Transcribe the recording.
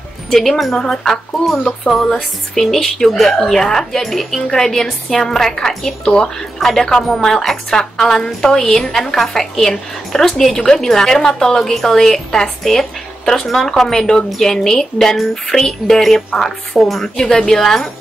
Jadi menurut aku untuk flawless finish juga iya. Jadi ingredientsnya mereka itu ada chamomile extract, allantoin, dan kafein. Terus dia juga bilang dermatologically tested, terus non-comedogenic dan free dari parfum. Juga bilang